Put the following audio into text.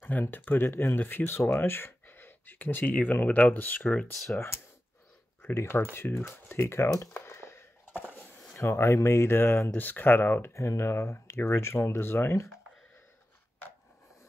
And to put it in the fuselage, as you can see, even without the skirt, it's pretty hard to take out. I made this cutout in the original design.